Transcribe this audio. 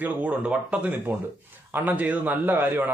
കൂടുണ്ട്, വട്ടത്തിൽ നിപ്പുണ്ട്. അണ്ണൻ ചെയ്തത് നല്ല കാര്യമാണ്.